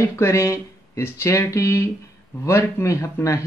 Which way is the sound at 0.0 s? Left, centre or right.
Left.